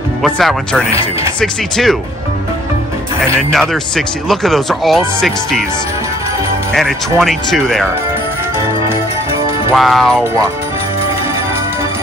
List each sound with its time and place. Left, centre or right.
0.2 s speech: centre
3.3 s speech: centre
6.7 s speech: centre
9.8 s speech: centre